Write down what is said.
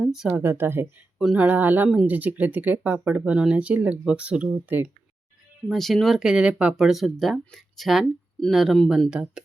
स्वागत आहे. उन्हाळा आला म्हणजे जिकडे तिकडे पापड बनवण्याची लगबग सुरू होते. मशीनवर केलेले पापडसुद्धा छान नरम बनतात.